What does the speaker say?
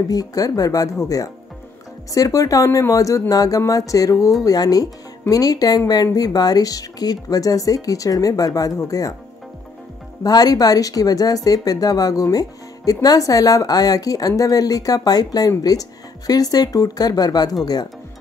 भीग कर बर्बाद हो गया। सिरपुर टाउन में मौजूद नागम्मा चेरुवु यानी mini tank band भी बारिश की वजह से कीचड़ में बर्बाद हो गया। भारी बारिश की वजह से पेद्दावागु में इतना सैलाब आया कि अंदवेल्ली का पाइपलाइन ब्रिज फिर से टूटकर बर्बाद हो गया।